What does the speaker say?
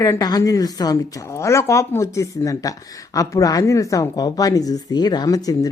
అంటే ఆంజనేయ స్వామి చాలా కోపం వచ్చేసిందంట. అప్పుడు ఆంజనేయ స్వామి కోపాన్ని చూసి రామచంద్రుడు.